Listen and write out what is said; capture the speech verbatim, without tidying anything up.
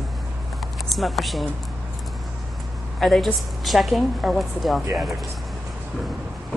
Smoke machine. Are they just checking, or what's the deal? Yeah, they're just.